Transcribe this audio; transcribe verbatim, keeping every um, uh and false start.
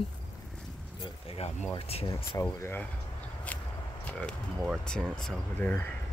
Look, they got more tents over there. Look, more tents over there.